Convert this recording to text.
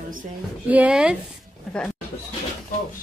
Yes.